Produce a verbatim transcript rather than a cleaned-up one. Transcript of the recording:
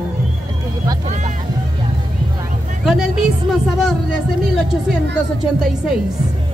Con el mismo sabor desde mil ochocientos ochenta y seis.